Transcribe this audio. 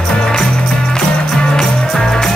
(no speech)